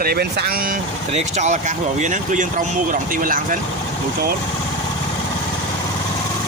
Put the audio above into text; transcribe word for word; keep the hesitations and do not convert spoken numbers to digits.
សេរីបេនសាំងសេរីខ្យល់អាកាសរបស់វាហ្នឹងគឺយើងត្រូវមូករងទីវាឡើងសិនមូចូល។